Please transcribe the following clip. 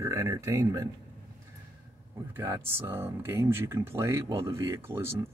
Entertainment. We've got some games you can play while the vehicle isn't